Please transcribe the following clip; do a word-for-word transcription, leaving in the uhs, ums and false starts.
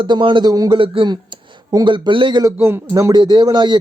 உங்களுக்கும் உங்கள் பிள்ளைகளுக்கும் நம்முடைய தேவனாகிய.